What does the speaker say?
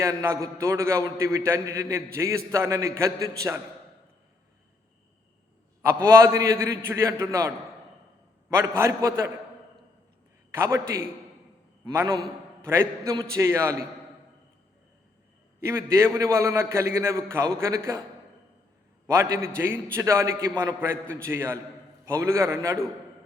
నాకు తోడుగా ఉంటే వీటన్నిటిని నేను జయిస్తానని గద్దించాలి. అపవాదిని ఎదిరించుడి అంటున్నాడు, వాడు పారిపోతాడు. కాబట్టి మనం ప్రయత్నము చేయాలి. ఇవి దేవుని వలన కలిగినవి కావు కనుక వాటిని జయించడానికి మనం ప్రయత్నం చేయాలి. పౌలు గారు అన్నాడు.